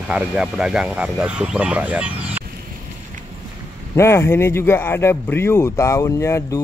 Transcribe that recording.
Harga pedagang, harga super merakyat. Nah, ini juga ada Brio tahunnya